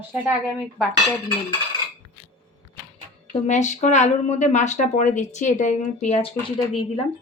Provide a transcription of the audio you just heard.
মশলাটা আগে আমি বাটিটায় ঢেলে নিই। তো ম্যাশ করা আলুর মধ্যে মাছটা পরে দিচ্ছি, এটা আমি পেঁয়াজ কুচিটা দিয়ে দিলাম।